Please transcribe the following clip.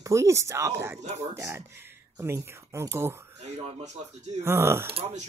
Please stop that, Well, that works. Dad. I mean, Uncle. Now you don't have much left to do. The problem is.